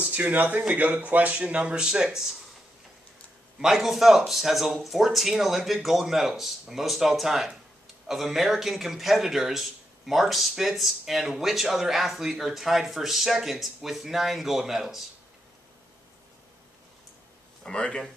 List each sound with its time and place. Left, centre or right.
0.0 s speech: right; by 2.4 s centre
3.5 s speech: centre
17.6 s speech: centre